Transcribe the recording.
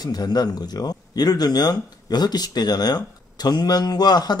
된다는 거죠. 예를 들면 6개씩 되잖아요. 전면과 하단.